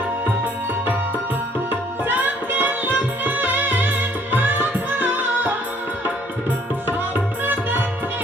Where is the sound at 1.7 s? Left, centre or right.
Right.